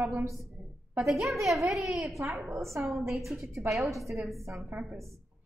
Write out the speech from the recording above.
Problems. But again, they are very pliable, so they teach it to biology students on purpose.